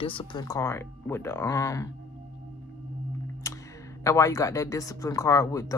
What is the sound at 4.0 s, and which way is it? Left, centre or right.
Speech, centre.